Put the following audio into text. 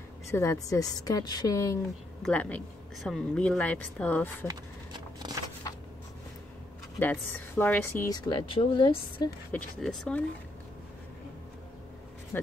So that's just sketching, some real life stuff. That's Florussy's Gladiolus, which is this one. Not